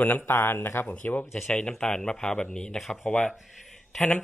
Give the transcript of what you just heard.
ส่วนน้ำตาลนะครับ ผมคิดว่าจะใช้น้ำตาลมะพร้าวแบบนี้นะครับ เพราะว่า ถ้าน้ำ